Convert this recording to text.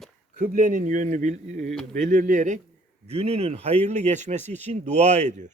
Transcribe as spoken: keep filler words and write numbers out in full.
Kıblenin yönünü belirleyerek gününün hayırlı geçmesi için dua ediyor.